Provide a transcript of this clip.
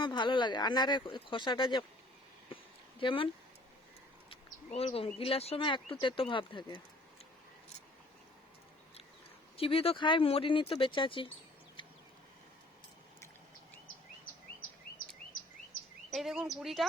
ভালো লাগে আনারের খোসাটা যেমন ওরকম গিলার সময় একটু তেতো ভাব থাকে। চিবিয়ে তো খাই, মরিনি তো বেঁচে আছি। এই দেখুন কুড়িটা।